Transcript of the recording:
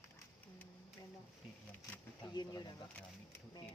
แม่นบ่ Dutiyampi buddhaṃ saraṇaṃ gacchāmi. แม่